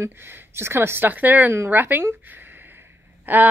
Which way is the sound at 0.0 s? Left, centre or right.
Right.